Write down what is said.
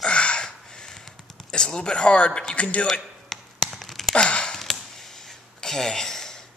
It's a little bit hard, but you can do it. Okay.